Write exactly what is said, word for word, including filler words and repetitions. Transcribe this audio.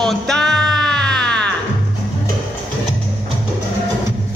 Montar!